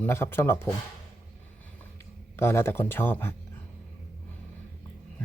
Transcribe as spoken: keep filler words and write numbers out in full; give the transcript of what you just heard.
นะครับสำหรับผม ก็แล้วแต่คนชอบฮะ